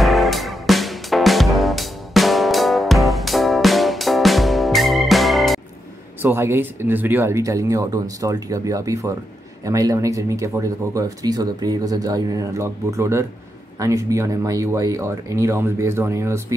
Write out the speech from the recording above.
So hi guys, in this video I'll be telling you how to install TWRP for Mi 11X, Redmi K40, the Poco F3. So the prerequisites are you need an unlocked bootloader and you should be on MIUI or any ROMs based on AOSP.